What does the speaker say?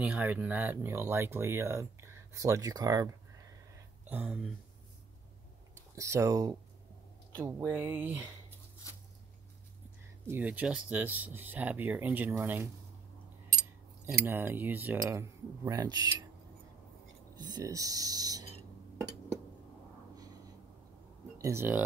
Any higher than that, and you'll likely flood your carb. So the way you adjust this is have your engine running and use a wrench. This is a